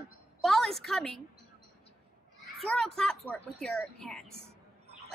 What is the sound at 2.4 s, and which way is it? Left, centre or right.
A child's voice, centre.